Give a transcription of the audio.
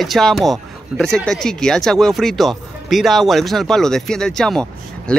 El Chamo, receta Chiqui, alza huevo frito, Piragua, le cruzan el palo, defiende el Chamo. Le